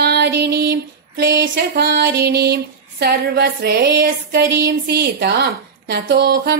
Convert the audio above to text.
हारिणीं क्लेशहारिणीं सर्वश्रेयस्करीं सीतां नतोऽहं।